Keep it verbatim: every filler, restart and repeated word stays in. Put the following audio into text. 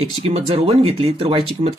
एक्सची किंमत जर वन घेतली तर वायची किंमत.